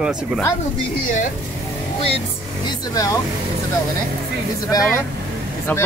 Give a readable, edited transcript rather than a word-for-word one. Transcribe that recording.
I will be here with Isabel. Isabella, né? Sim. Isabella.